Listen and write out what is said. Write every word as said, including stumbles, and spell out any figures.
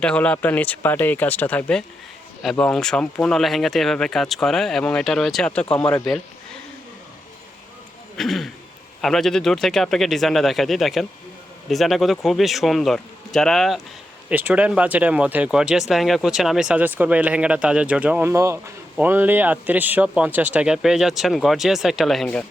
এটা হলো আপনার নিচ পাটে এই কাজটা থাকবে এবং সম্পূর্ণ লেহেঙ্গাতে এভাবে কাজ করা এবং এটা রয়েছে আপনার কোমরে বেল্ট। আমরা যদি দূর থেকে আপনাকে ডিজাইনটা দেখা দিই, দেখেন ডিজাইনটা কিন্তু খুবই সুন্দর। যারা স্টুডেন্ট বাজেটের মধ্যে গর্জিয়াস লেহেঙ্গা খুঁজছেন, আমি সাজেস্ট করবো এই লেহেঙ্গাটা তাদের জন্য। অন্য অনলি আটত্রিশশো পঞ্চাশ টাকায় পেয়ে যাচ্ছেন গর্জিয়াস একটা লেহেঙ্গা।